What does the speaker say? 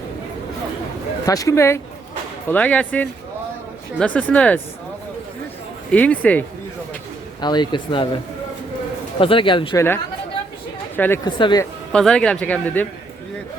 Taşkın Bey, kolay gelsin. Nasılsınız? İyi misin? Allah iyilik versin abi. Pazara geldim şöyle. Şöyle kısa bir pazara geldim çekelim dedim.